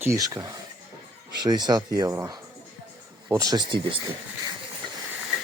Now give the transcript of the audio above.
Тишка. 60 евро. От 60.